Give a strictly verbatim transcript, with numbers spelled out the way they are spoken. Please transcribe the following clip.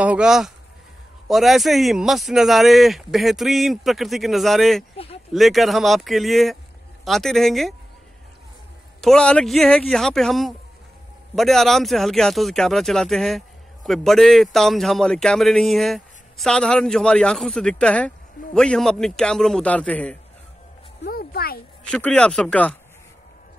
होगा। और ऐसे ही मस्त नज़ारे, बेहतरीन प्रकृति के नज़ारे लेकर हम आपके लिए आते रहेंगे। थोड़ा अलग ये है कि यहाँ पे हम बड़े आराम से हल्के हाथों से कैमरा चलाते हैं, कोई बड़े ताम झाम वाले कैमरे नहीं हैं। साधारण जो हमारी आंखों से दिखता है वही हम अपनी कैमरों में उतारते हैं। मोबाइल। शुक्रिया आप सबका।